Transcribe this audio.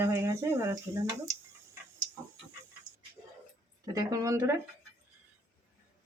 হয়ে গেছে, এবারে তুলে নেব। তো দেখুন বন্ধুরা।